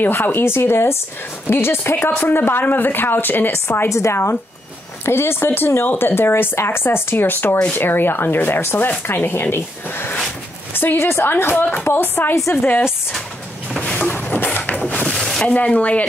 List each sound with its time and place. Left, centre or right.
0.1 s speech: left
3.9 s speech: left
5.0 s a woman's voice: left
13.9 s a sound: left
15.1 s a sound: centre
15.4 s speech: left